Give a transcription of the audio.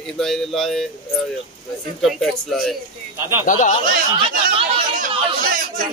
NIA आहे, income टॅक्सला आहे. दादा.